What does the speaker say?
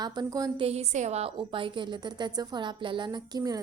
आपण कोणतेही सेवा उपाय केले तर त्याचं फळ आपल्याला नक्की मिळत.